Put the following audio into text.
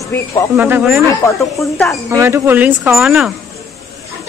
মাথা ঘোরে না? কতক্ষণ থাকবে? আমার একটু কোল্ড ড্রিঙ্কস খাওয়া না।